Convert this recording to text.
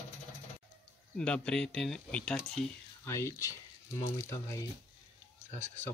Da, prieteni, uitați aici, nu m-am uitat la ei. Stați că s-au